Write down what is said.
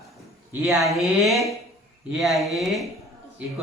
हे आहे.